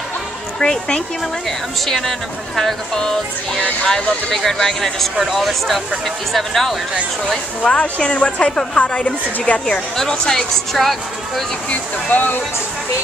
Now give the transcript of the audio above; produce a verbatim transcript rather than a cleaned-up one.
Great, thank you, Melinda. Okay, I'm Shannon. I'm from Cuyahoga Falls, and I love the Big Red Wagon. I just scored all this stuff for fifty-seven dollars, actually. Wow, Shannon, what type of hot items did you get here? Little Tikes truck, Cozy Coupe, the boat.